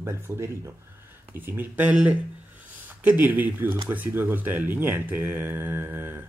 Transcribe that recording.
Bel foderino di similpelle. Che dirvi di più su questi due coltelli? Niente.